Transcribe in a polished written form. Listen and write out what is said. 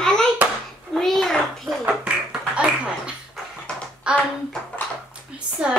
I like green and pink. Okay. So.